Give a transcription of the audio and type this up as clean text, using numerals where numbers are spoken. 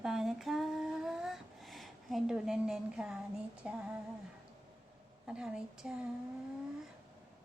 บายนะคะ ให้ดูเน้นๆค่ะ นี่จ้า มาทานเลยจ้า